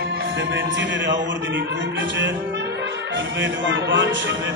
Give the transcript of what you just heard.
De menținere a ordinii publice în mediul urban și în mediul